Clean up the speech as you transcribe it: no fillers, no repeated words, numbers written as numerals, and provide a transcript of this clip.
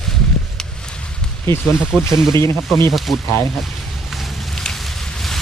ที่สวนผักกูดชลบุรีนะครับ ก็มีผักกูดขายนะครับ